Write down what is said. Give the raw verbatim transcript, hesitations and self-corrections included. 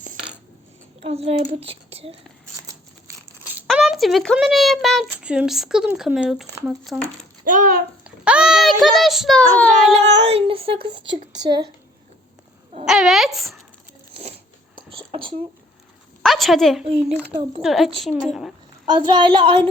Azra'ya bu çıktı. Ama T V kamerayı ben tutuyorum. Sıkıldım kamera tutmaktan. Aa, Aa, arkadaşlar. Azra'yla aynı sakız çıktı. Evet. Açın. Aç hadi. Ay ne kadar bu. Dur açayım ben hemen. Azra'yla aynı.